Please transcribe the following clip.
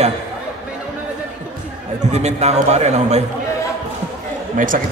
Ay, didiment na ako pare, alam mo ba? May sakit.